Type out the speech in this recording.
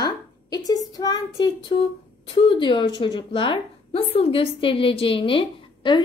It is 20 to 2 diyor çocuklar. Nasıl gösterileceğini